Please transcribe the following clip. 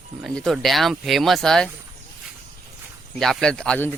म्हणजे तो dam famous आहे. म्हणजे आपल्या अजून.